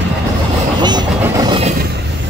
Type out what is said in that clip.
नहीं।